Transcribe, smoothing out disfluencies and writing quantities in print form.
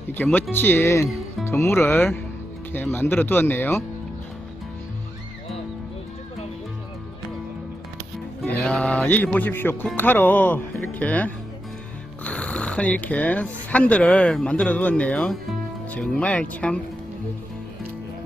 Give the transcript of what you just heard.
이렇게 멋진 건물을 이렇게 만들어 두었네요. 이야, 여기 보십시오. 국화로 이렇게 큰 이렇게 산들을 만들어 두었네요. 정말 참.